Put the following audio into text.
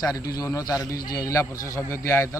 4ଟି ଜୋନ୍ର 4ଟି ଜିଲ୍ଲା ପରିଷଦ ସଭ୍ୟ ଦିଆହେଇଥିଲା।